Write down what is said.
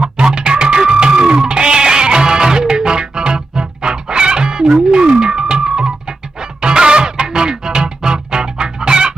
(no speech)